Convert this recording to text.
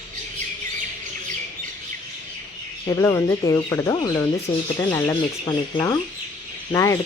எவ்வளோ வந்து தேவைப்படுதோ அவ்வளோ வந்து சேர்த்துட்டு நல்லா மிக்ஸ் பண்ணிக்கலாம். நான் எடுத்து